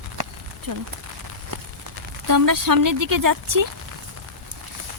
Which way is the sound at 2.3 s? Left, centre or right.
Right.